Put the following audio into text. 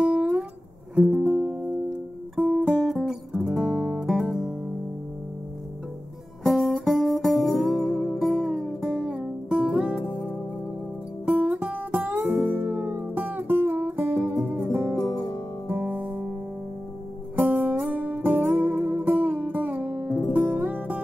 (no speech)